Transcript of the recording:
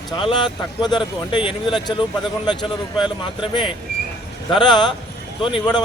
చాలా తక్కువ ధరకు, అంటే 8 లక్షలు 11 లక్షల రూపాయలు మాత్రమే ధరతో ఇవ్వడం.